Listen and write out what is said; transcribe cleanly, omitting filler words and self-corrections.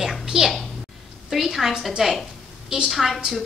2片。 Three times a day, each time two.